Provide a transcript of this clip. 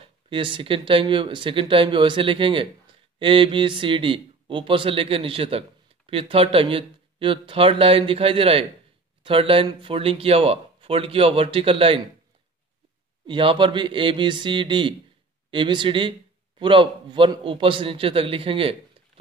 फिर second time भी वैसे लिखेंगे ABCD ऊपर से लेकर नीचे तक। फिर थर्ड टाइम ये जो थर्ड लाइन दिखाई दे रहा है, third line folding किया हुआ, फोल्ड किया हुआ वर्टिकल लाइन, यहाँ पर भी ABCD ABCD पूरा वन ऊपर से नीचे तक लिखेंगे।